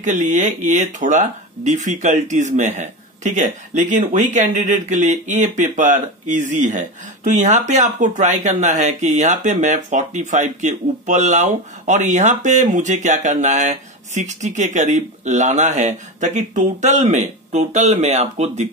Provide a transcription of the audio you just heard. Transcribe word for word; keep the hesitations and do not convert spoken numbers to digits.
के लिए ये थोड़ा डिफिकल्टीज में है, ठीक है, लेकिन वही कैंडिडेट के लिए ये पेपर इजी है। तो यहाँ पे आपको ट्राई करना है कि यहाँ पे मैं पैंतालीस के ऊपर लाऊं और यहाँ पे मुझे क्या करना है, साठ के करीब लाना है, ताकि टोटल में टोटल में आपको दिक्कत।